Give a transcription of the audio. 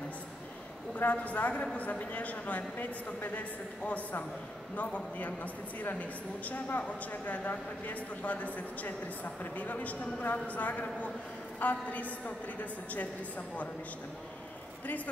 U gradu Zagrebu zabilježeno je 558 novog dijagnosticiranih slučajeva, od čega je dakle 224 sa prebivalištem u gradu Zagrebu, a 334 sa boravištem.